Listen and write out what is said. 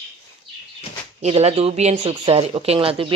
இதெல்லாம் dupion silk sari, ஓகேங்களா?